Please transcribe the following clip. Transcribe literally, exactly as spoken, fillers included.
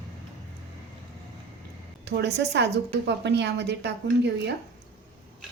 थोडंसं साजूक तूप आपण यामध्ये टाकून घेऊया.